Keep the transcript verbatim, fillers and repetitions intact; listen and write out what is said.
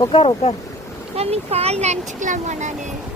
உட்கார் உட்கார். மம்மி, கால் நினச்சிக்கலாமா நானு?